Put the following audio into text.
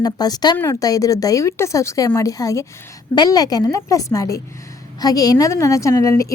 First time ನೋಡ್ತಾ ಇದ್ದರೆ ದಯವಿಟ್ಟು ಸಬ್ಸ್ಕ್ರೈಬ್ ಮಾಡಿ, ಹಾಗೆ ಬೆಲ್ ಐಕನನ್ನು ಪ್ರೆಸ್ ಮಾಡಿ. ಹಾಗೆ ಏನಾದರೂ ನನ್ನ ಚಾನಲಲ್ಲಿ.